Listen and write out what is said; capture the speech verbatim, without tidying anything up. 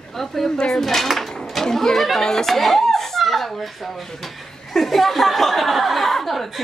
Oh, put your person down. You can hear Paolo's voice. Yeah, that works out.